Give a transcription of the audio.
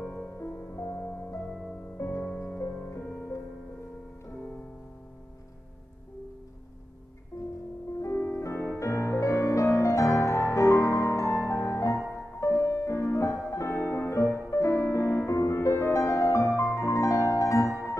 (no speech)